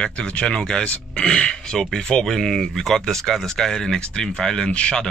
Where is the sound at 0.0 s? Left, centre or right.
Centre.